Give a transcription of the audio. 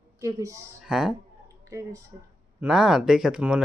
কে কইছে? হ্যাঁ? কে কইছে? না, দেখে তো মনে।